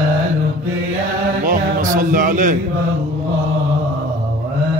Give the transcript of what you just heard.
اللهم صل عليه.